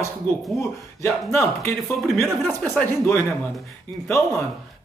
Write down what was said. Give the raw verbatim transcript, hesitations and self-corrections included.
Que o Goku já... Não, porque ele foi o primeiro a virar Super Saiyajin dois, né, mano? Então, mano,